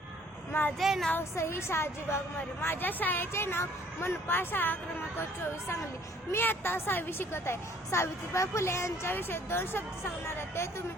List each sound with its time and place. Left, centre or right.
0.8 s speech: centre
1.1 s a woman's voice: left
6.3 s a woman's voice: left